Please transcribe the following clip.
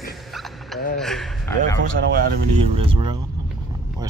Yeah, of course I know what Adam and Eve is, bro. What?